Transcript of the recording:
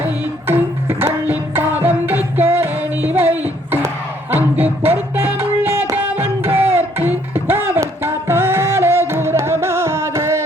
வைத்து வள்ளி பாதம் வைக்கோரணி வைத்து அங்கு பொருத்தமுள்ள கவன் கோர்த்து காவல் காத்தாலே குரமாக.